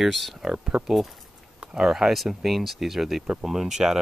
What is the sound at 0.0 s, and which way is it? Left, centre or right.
Speech, centre.